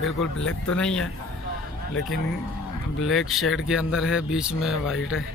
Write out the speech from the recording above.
बिल्कुल ब्लैक तो नहीं है, लेकिन ब्लैक शेड के अंदर है, बीच में वाइट है।